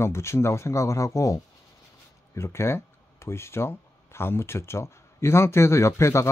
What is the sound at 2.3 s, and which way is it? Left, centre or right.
Speech, left.